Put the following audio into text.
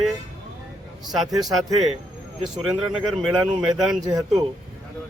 સાથે સાથે જે સુરેન્દ્રનગર મેળાનું મેદાન જે હતું.